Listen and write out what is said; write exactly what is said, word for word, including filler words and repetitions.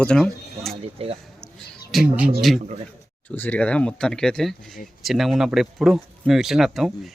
పోతున్నాం. చూసారు కదా, మొత్తానికైతే చిన్నగా ఉన్నప్పుడు ఎప్పుడు మేము ఇట్లనే వస్తాం.